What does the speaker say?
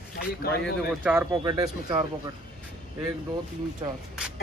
भाई ये देखो 4 पॉकेट है इसमें, 4 पॉकेट, 1 2 3 4।